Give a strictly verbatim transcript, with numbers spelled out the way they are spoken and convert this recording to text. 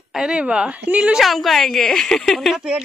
अरे वाह, नीलू शाम को आएंगे। उनका पेट।